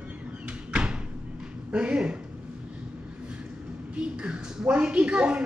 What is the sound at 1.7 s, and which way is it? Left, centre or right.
Speech, centre.